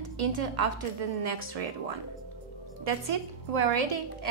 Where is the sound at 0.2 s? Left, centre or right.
Right.